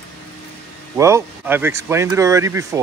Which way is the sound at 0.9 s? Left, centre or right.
Centre.